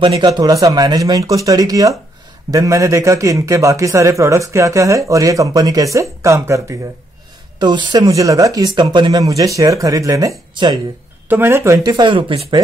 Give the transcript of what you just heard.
Company का थोड़ा सा मैनेजमेंट को स्टडी किया, then मैंने देखा कि इनके बाकी सारे प्रोडक्ट्स क्या क्या है और ये कंपनी कैसे काम करती है। तो उससे मुझे लगा कि इस कंपनी में मुझे शेयर खरीद लेने चाहिए। तो मैंने 25 रुपीज पे।